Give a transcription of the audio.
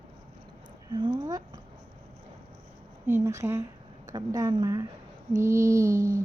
เอาละ นี่นะคะ กลับด้านมา นี่